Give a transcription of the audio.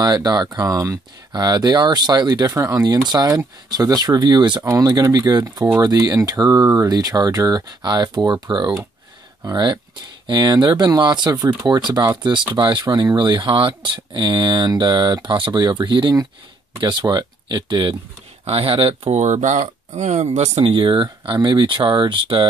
Light.com. They are slightly different on the inside, so this review is only going to be good for the IntelliCharger i4 Pro. Alright, and there have been lots of reports about this device running really hot and possibly overheating. Guess what? It did. I had it for about less than a year. I maybe charged